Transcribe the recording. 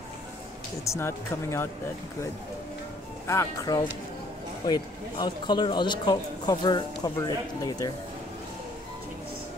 It's not coming out that good. Ah, curled. Wait, I'll just cover it later.